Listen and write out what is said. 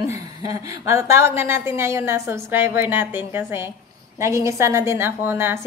Matatawag na natin ngayon na subscriber natin kasi naging isa na din ako na.